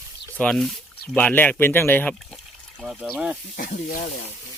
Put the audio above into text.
สอนบาทแรกเป็นจังไดครับ ว่าแต่มา เลียแล้ว